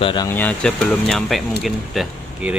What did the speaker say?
Barangnya aja belum nyampe mungkin udah kirim.